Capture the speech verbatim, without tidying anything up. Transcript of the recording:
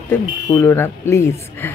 ভুলো না প্লিজ।